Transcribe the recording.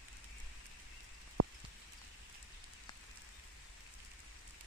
(no speech)